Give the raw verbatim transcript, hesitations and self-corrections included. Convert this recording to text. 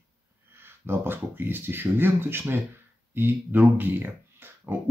Да, поскольку есть еще ленточные и другие.